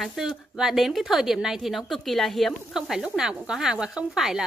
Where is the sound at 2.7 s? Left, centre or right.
Centre.